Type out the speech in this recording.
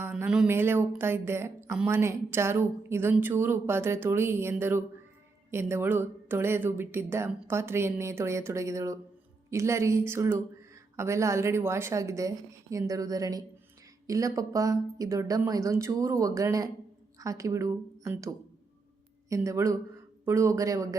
ನಾನು ಮೇಲೆ ಹೋಗ್ತಾ ಇದ್ದೆ, ಅಮ್ಮನೇ ಚಾರು ಇದೊಂಚೂರು ಪಾತ್ರೆ ತೊಳಿ ಎಂದರು ಎಂದವಳು ತೊಳೆದು ಬಿಟ್ಟಿದ್ದ ಪಾತ್ರೆಯನ್ನೇ ತೊಳೆಯತೊಡಗಿದಳು. ಇಲ್ಲ ರೀ ಸುಳ್ಳು, ಅವೆಲ್ಲ ಆಲ್ರೆಡಿ ವಾಶ್ ಆಗಿದೆ ಎಂದರು ಧರಣಿ. ಇಲ್ಲ ಪಪ್ಪ, ಈ ದೊಡ್ಡಮ್ಮ ಇದೊಂಚೂರು ಒಗ್ಗರಣೆ ಹಾಕಿಬಿಡು ಅಂತು ಎಂದವಳು ಪುಳಿಯೋಗರೆ.